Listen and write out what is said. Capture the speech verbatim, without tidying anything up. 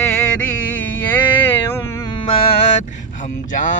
मेरी ये उम्मत। हम।